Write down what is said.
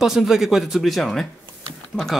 だけこうやって潰れちゃうのね。まあ、